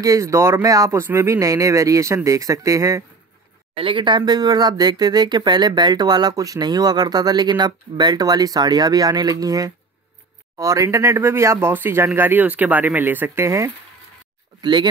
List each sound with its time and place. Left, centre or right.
0.0 s speech: right
0.9 s speech: right
3.8 s speech: right
14.6 s speech: right